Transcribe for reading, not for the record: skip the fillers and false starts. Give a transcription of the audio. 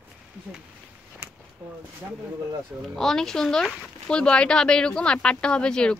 অনেক সুন্দর। ফুল বডিটা হবে এরকম আর পাটটা হবে যেরকম।